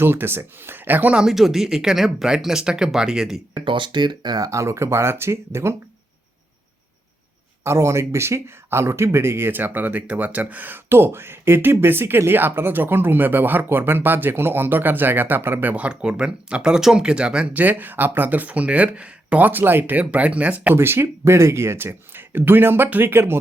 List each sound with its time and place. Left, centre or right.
0.0 s speech: right
1.1 s speech: centre
4.4 s speech: right
7.6 s speech: right
10.8 s speech: right
15.7 s speech: centre
19.5 s speech: right
20.7 s speech: right